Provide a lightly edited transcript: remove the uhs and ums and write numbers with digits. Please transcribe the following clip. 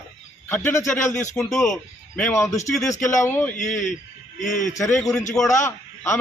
కఠిన చర్యలు తీసుకుంటూ మేము ఆమె దృష్టికి తీసుకెళ్ళాము. ఈ చర్య గురించి కూడా. ఆమె.